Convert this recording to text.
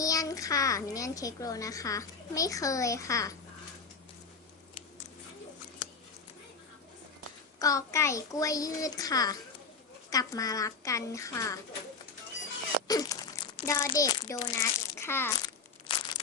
นียนค่ะมินเนี่ยนเค้กโรลนะคะ ไม่เคยค่ะ กอไก่กล้วยยืดค่ะ กลับมารักกันค่ะ ดอเด็กโดนัทค่ะ